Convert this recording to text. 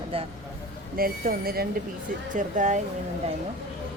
അതാ നിലത്ത് ഒന്ന് രണ്ട് പീസ് ചെറുതായി വീണുണ്ടായിരുന്നു.